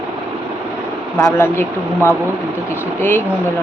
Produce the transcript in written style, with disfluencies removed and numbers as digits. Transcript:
ভাবলাম যে একটু ঘুমাবো, কিন্তু কিছুতেই ঘুম এলো।